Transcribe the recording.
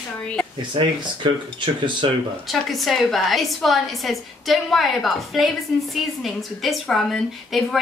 Sorry. It's eggs cooked chuka soba. Chuka soba. This one, it says, don't worry about flavours and seasonings with this ramen. They've already